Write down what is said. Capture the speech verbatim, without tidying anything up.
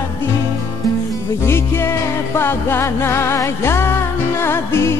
Βγήκε παγάνα για να δει.